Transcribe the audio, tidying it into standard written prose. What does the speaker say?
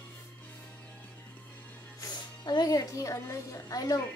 I'm making a team. I know.